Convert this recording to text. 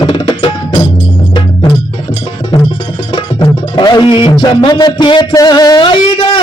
आईच्या ममतेच आई ग.